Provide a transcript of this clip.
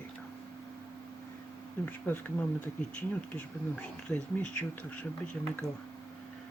W tym przypadku mamy taki cieniutki, żeby nam się tutaj zmieścił, także będziemy go.